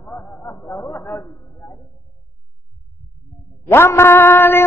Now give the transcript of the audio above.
وما.